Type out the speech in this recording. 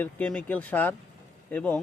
Chemical সার এবং।